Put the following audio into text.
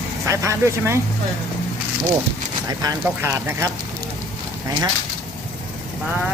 สายพานด้วยใช่ไหม โอ้สายพานก็ขาดนะครับ ไหนฮะ มา